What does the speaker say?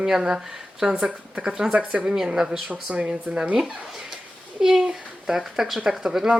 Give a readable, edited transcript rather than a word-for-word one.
Taka transakcja wymienna wyszła w sumie między nami. I tak, także tak to wygląda.